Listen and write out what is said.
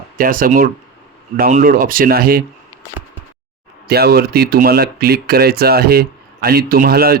त्यासमोर download option आहे, त्यावरती तुम्हाला क्लिक करायचं आहे आणि तुम्हाला.